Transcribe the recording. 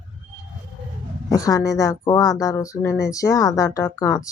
এখানে দেখো আদা রসুন এনেছে, আদাটা কাঁচা।